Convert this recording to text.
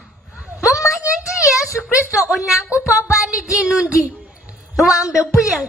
Momma yɛngye Yesu Kristo Onyankopɔn Ba no din no ndi, na wambɛbu yɛn.